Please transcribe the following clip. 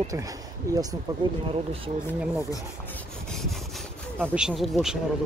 И ясной погоды, народу сегодня немного. Обычно тут больше народу.